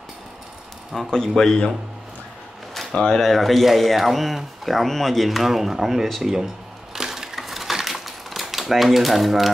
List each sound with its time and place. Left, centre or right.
0.9 s speech: centre
2.9 s speech: centre
3.2 s speech: centre
6.2 s a sound: centre
7.3 s typewriter: centre